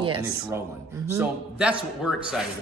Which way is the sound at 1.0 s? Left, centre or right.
Centre.